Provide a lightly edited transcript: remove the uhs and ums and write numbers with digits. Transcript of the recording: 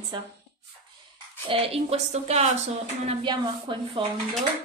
In questo caso non abbiamo acqua in fondo.